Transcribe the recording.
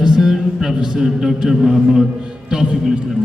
Professor Doctor Mohammad Taufiqul Islam.